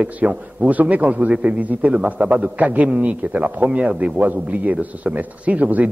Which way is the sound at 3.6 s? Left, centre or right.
Centre.